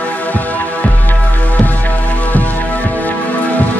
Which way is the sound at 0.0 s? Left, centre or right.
Left.